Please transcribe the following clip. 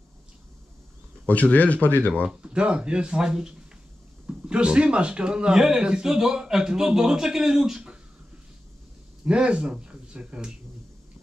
Hoću da jedeš pa da idemo, a? Da, jesam. Ajde, ručak. To snimaš kad onda. Jel ti to doručak ili ručak? Ne znam kako se kaže.